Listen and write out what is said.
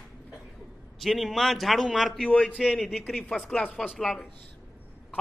જેની માં ઝાડુ મારતી હોય છે એની દીકરી first class first લાવે છે.